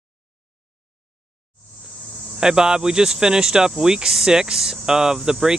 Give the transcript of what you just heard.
Hi Bob, we just finished up week 6 of the Break